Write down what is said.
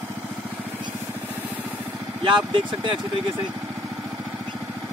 ये आप देख सकते हैं अच्छी तरीके से।